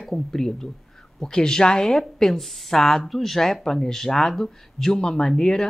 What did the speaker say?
Cumprido, porque já é pensado, já é planejado de uma maneira.